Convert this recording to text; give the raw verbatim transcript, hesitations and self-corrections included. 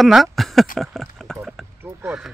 나? 쫄 것 같은데.